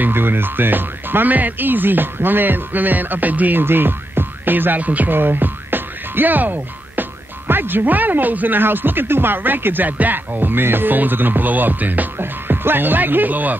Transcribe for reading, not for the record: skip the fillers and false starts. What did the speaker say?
Doing his thing. My man Easy, my man up at D&D. He is out of control. Yo, Mike Geronimo's in the house looking through my records at that. Oh man, phones are gonna blow up then. Phones are gonna blow up.